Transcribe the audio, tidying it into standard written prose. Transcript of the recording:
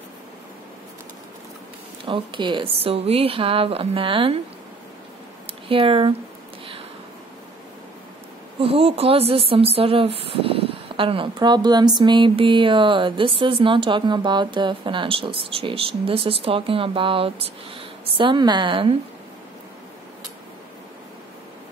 Okay, so we have a man here who causes some sort of, I don't know, problems maybe. This is not talking about the financial situation. This is talking about some man.